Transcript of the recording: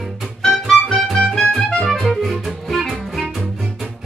(no speech)